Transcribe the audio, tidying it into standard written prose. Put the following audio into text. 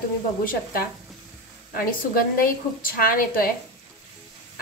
तुम्ही बघू शकता आणि सुगंधही खूप छान येतोय.